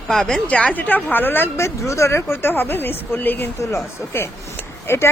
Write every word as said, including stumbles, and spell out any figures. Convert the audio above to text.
পাবেন। যার যেটা ভালো লাগবে দ্রুত অর্ডার করতে হবে, মিস করলেই কিন্তু লস। ওকে, এটা।